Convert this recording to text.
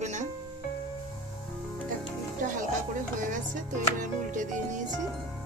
না, একটা হালকা করে হয়ে গেছে। তো এবার আমি উল্টে দিয়ে নিয়েছি।